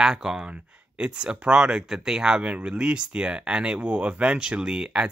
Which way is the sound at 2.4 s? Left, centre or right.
Right.